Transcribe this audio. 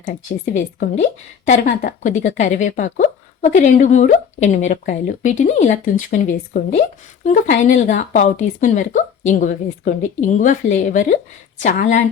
Cut చేసి వేసుకోండి. తర్వాత కొద్దిగా కరివేపాకు, ఒక 2-3 ఎండుమిరపకాయలు వీటిని ఇలా తుంచుకొని వేసుకోండి. ఇంకా ఫైనల్గా పావు టీ స్పూన్ వరకు ఇంగువ వేసుకోండి. ఇంగువ ఫ్లేవర్ చాలా.